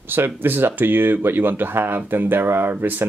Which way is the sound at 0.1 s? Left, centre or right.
Right.